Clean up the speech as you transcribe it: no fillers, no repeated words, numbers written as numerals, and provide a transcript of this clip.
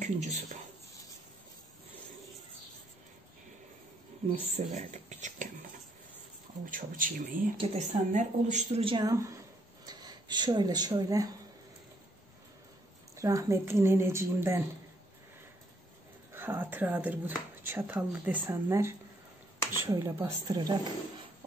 Üçüncüsü bu. Nasıl severdik küçükken bunu. Havuç havuç yemeği. Desenler oluşturacağım. Şöyle şöyle rahmetli neneciğimden hatıradır bu çatallı desenler. Şöyle bastırarak.